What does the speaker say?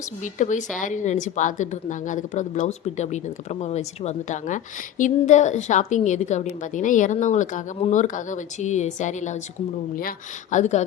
பிட்டை போய் சாரின்னு நினச்சி பார்த்துட்டு இருந்தாங்க. அதுக்கப்புறம் அது ப்ளவுஸ் பிட்டு அப்படின்னதுக்கப்புறம் வச்சுட்டு வந்துட்டாங்க. இந்த ஷாப்பிங் எதுக்கு அப்படின்னு பார்த்தீங்கன்னா, இறந்தவங்களுக்காக முன்னோருக்காக வச்சு சாரியெல்லாம் வச்சு கும்பிடுவோம் இல்லையா, அதுக்காக.